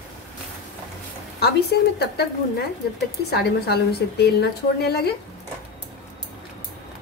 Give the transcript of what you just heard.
अब इसे हमें तब तक भूनना है जब तक कि सारे मसालों में से तेल ना छोड़ने लगे।